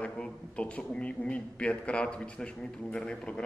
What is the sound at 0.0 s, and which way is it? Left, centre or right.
A man's voice, left.